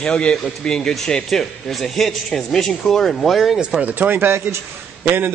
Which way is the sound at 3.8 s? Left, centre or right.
Right.